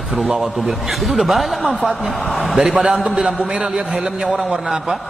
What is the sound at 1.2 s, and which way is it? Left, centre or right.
Speech, centre.